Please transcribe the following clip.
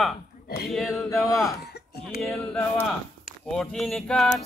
Yale দেওয়া, Yale দেওয়া, কঠিন কাজ।